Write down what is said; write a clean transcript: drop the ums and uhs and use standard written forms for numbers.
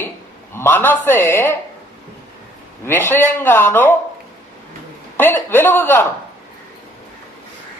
మనసే విషయంగాను వెలుగుగాను.